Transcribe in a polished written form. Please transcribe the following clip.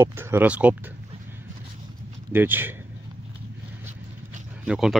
Răscopt. Deci ne-au contactat.